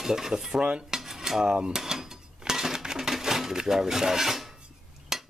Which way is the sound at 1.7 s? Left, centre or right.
Centre.